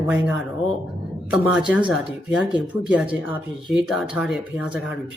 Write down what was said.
1ကတော့သမ္မာကျမ်းစာတွေဘုရားခင်ဖွင့်ပြခြင်းအပြင်ရေးသားထားတဲ့ဘုရားစကားတွေ။